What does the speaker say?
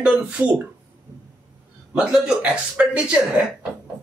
On food, मतलब जो expenditure है।